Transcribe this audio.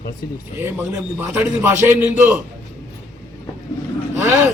ಏ ಮಗನೇ, ನೀ ಮಾತಾಡಿದ ಭಾಷೆ ಏನ್ ನಿಂದು? ಆ?